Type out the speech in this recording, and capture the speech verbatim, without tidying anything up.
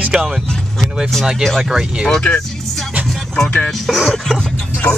He's coming. We're gonna wait for him to like get like right here. Book it. Book it.